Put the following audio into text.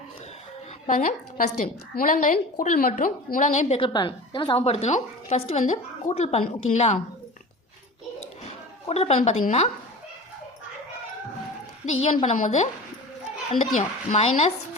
பாருங்க, ஃபஸ்ட்டு மூலங்களின் கூட்டல் மற்றும் மூலங்களின் பெருக்கல் பலன் இதை சமப்படுத்தணும். ஃபஸ்ட்டு வந்து கூட்டல் பலன், ஓகேங்களா? கூட்டல் பலன் பார்த்தீங்கன்னா இந்த ஈவன் பண்ணும்போது ரெண்டுத்தையும் மைனஸ்.